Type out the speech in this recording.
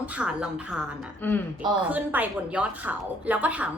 ผ่านลำธารอะ อืม เออ ขึ้นไปบนยอดเขา แล้วก็ถาม